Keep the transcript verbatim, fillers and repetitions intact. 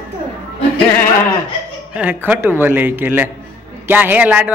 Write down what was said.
ખોટું બોલે કે લે ક્યાં હે લાડવા.